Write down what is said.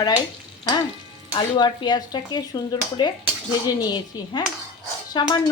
কড়াই, হ্যাঁ, আলু আর পেঁয়াজটাকে সুন্দর করে ভেজে নিয়েছি। হ্যাঁ, সামান্য।